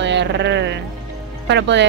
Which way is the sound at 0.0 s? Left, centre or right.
Right.